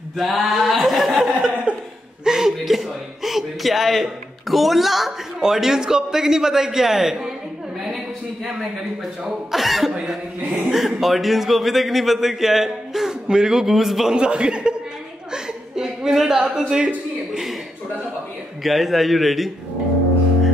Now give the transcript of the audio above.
क्या है? Cola. Audience को अब तक नहीं पता क्या है। मैंने कुछ नहीं किया, मैं गरीब बच्चा हूँ, भैया ने किया। ऑडियंस को अभी तक नहीं पता क्या है। मेरे को गूज़ बम्प्स आ गए। एक मिनट आ तो सही। कुछ नहीं है, कुछ नहीं है, छोटा सा पपी है। Guys, are you ready?